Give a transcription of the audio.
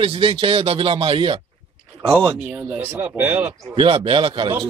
Presidente aí da Vila Maria. Aonde? Caminhando essa porra. Vila Bela, pô. Vila Bela, cara.